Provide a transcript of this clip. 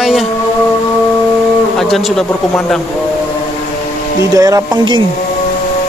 Ajan sudah berkumandang di daerah Pengging.